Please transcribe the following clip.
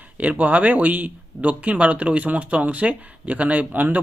এর প্রভাবে ওই দক্ষিণ ভারতের ওই সমস্ত অংশে যেখানে অন্ধ্র।